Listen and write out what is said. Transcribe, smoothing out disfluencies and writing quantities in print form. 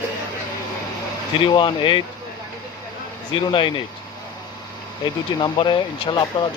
318098, এই দুটি নাম্বারে ইনশাল্লাহ আপনারা।